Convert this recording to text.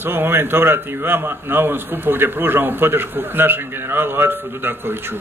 U ovom momentu obratim vama na ovom skupu gdje pružamo podršku našem generalu Atifu Dudakoviću.